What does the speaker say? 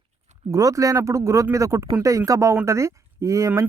Growth లేనప్పుడు growth మీద కొట్టుకుంటే ఇంకా బాగుంటుంది. ఈ మంచి.